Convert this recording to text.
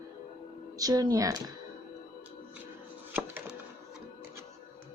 Junior.